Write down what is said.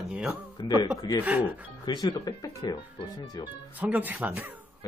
아니에요? 근데 그게 또 글씨가 또 빽빽해요. 또 심지어. 성경책 맞나요?